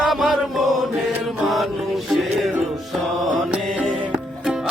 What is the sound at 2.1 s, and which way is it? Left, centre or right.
Music, centre.